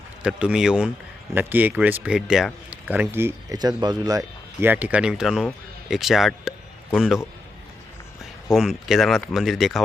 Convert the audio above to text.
तर तुम्ही येऊन नक्की एक वेळेस भेट द्या, कारण की याच्याच बाजूला या ठिकाणी मित्रांनो 108 कुंड होम केदारनाथ मंदिर देखावा.